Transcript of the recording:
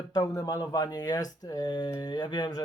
Pełne malowanie jest. Ja wiem, że